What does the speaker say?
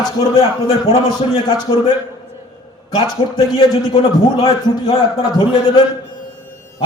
কাজ করবে, আপনাদের পরামর্শ নিয়ে কাজ করবে। কাজ করতে গিয়ে যদি কোনো ভুল হয়, ত্রুটি হয়, আপনারা ধরিয়ে দেবেন।